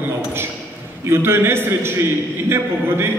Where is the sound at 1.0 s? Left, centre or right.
Right.